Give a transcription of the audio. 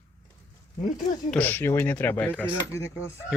Ну і третій ряд. Тож його й не треба якраз. Третій ряд він якраз.